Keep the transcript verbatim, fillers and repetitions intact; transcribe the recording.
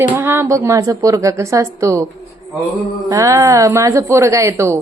तेव्हा हा बघ माझा पोरगा कसा असतो. हा माझा पोरगा येतो.